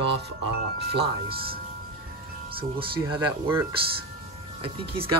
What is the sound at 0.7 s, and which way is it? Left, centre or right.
Speech, right.